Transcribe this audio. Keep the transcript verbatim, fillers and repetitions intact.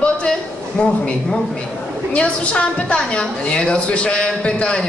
Roboty? Mów mi, mów mi. Nie dosłyszałam pytania. Nie dosłyszałem pytania.